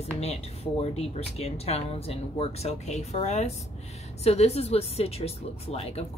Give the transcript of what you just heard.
Meant for deeper skin tones and works okay for us. So this is what Citrus looks like. Of